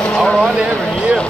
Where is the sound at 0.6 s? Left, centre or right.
Centre.